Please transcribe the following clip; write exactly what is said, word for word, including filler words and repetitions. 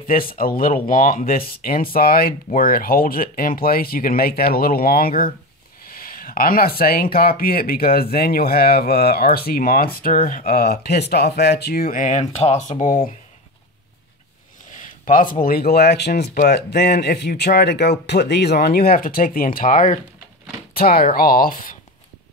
This a little long, this inside where it holds it in place, you can make that a little longer. I'm not saying copy it, because then you'll have uh, R C Monster uh, pissed off at you and possible possible legal actions. But then if you try to go put these on, you have to take the entire tire off.